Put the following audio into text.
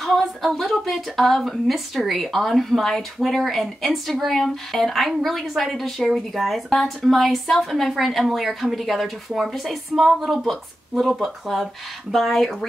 Caused a little bit of mystery on my Twitter and Instagram, and I'm really excited to share with you guys that myself and my friend Emily are coming together to form just a small little book club by